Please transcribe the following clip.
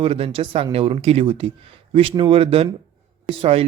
विष्णुवर्धनच्या सांगण्यावरून केली होती. विष्णुवर्धन सॉईल.